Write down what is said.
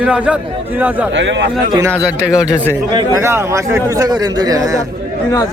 3000 টাকা উঠেছে। কাকা, মাছটা একটু করেন দুইটা। হ্যাঁ।